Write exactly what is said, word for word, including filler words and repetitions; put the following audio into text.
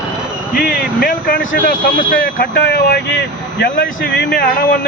ಈ ಮೇಲ್ಕಾಣಿಸಿದ ಸಂಸ್ಥೆಯ ಕಡ್ಡಾಯವಾಗಿ L I C ವಿಮೆ ಹಣವನ್ನು.